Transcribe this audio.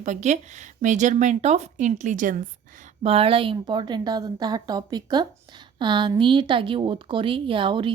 ಬಗ್ಗೆ, measurement of intelligence ಬಹಳ important ಆದಂತಹ ಟಾಪಿಕ್. ನೀಟಾಗಿ ಓದ್ಕೋರಿ ಯಾವ ರೀತಿ.